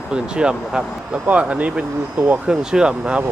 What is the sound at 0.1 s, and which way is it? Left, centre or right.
Speech, centre.